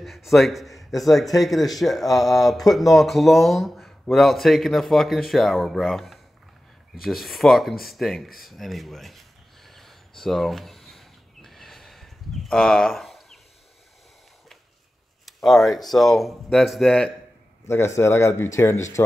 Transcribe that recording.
It's like taking a putting on cologne without taking a fucking shower, bro. It just fucking stinks. Anyway, so all right, so that's that. Like I said, I got to be tearing this truck.